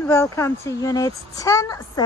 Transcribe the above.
Welcome to Unit 10.